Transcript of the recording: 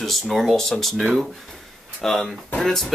Is normal since new, and it's